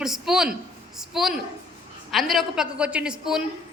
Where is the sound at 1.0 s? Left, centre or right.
Centre.